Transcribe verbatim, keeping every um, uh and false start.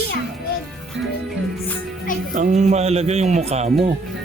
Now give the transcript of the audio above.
Ang mahalaga yung mukha mo.